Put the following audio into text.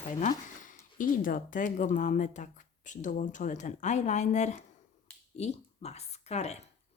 Fajna. I do tego mamy tak dołączony ten eyeliner i maskarę.